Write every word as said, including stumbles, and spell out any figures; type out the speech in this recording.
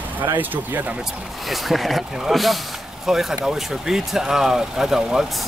არა, ეს ჯობია დამერწმუნეთ. ეს ხო თემაა და ხო, ეხლა დავეშვებით, აა გადავალთ.